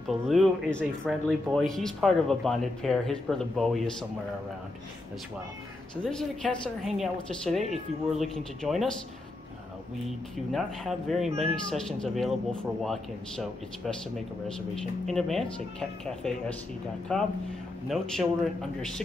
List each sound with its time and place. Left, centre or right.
0.3 s speech: centre
6.0 s speech: centre
10.5 s speech: centre
11.2 s speech: right
11.7 s speech: centre